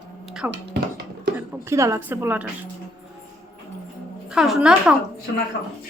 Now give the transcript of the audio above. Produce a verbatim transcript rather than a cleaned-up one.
খাও, খিদা লাগছে পোলাটার। খাও শোনা, খাও। শোনা খাও।